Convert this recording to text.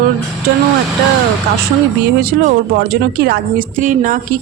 ওর যেন একটা কার সঙ্গে বিয়ে হয়েছিল, ওর বর যেন কি রাজমিস্ত্রি না কি।